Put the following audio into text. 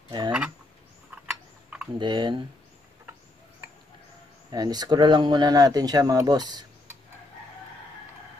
Ayan. And then, ayan, scroll lang muna natin siya mga boss.